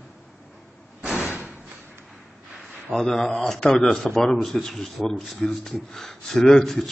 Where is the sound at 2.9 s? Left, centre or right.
Centre.